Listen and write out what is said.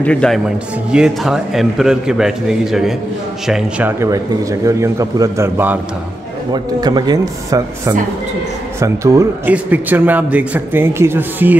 Diamonds, ये था emperor के बैठने की जगह, शहंशाह के बैठने की जगह, और ये उनका पूरा दरबार था। What come again? Santoor. इस पिक्चर में आप देख सकते हैं कि जो सी